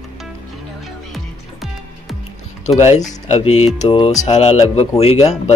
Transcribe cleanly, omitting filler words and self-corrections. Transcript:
तो गाइज अभी तो सारा लगभग हो ही गया।